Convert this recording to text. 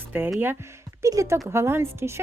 Тер'я, підліток голландський, що.